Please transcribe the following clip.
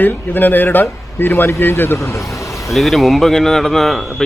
ഇതിനെ നേരിടാൻ തീരുമാനിക്കുകയും ചെയ്തിട്ടുണ്ട്. അല്ല, ഇതിന് മുമ്പ് ഇങ്ങനെ നടന്ന